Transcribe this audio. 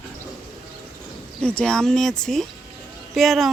এই যে আম নিয়েছি, পেয়ারাও।